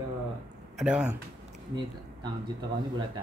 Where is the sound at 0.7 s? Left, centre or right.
Centre.